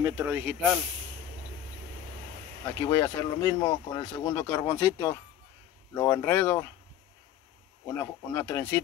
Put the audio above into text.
Metro digital. Aquí voy a hacer lo mismo con el segundo carboncito. Lo enredo, una trencita.